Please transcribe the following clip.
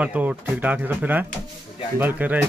तो ठीक ठाक है फिर है बल्कि रही।